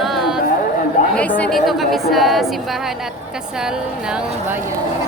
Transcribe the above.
Guys, nandito kami sa simbahan at kasal ng bayan.